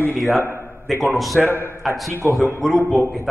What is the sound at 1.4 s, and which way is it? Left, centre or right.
Speech, left.